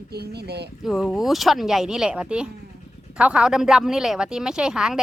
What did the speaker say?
ริงๆนี่แหละ โอ้โหช่อนใหญ่นี่แหละวะติ ขาวๆดำๆนี่แหละวะติไม่ใช่หางแด